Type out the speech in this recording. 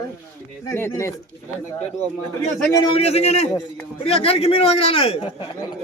தினேஷ். செங்கனு வாங்குறியா? செங்கனு கறிக்கு மீன் வாங்குறாங்க.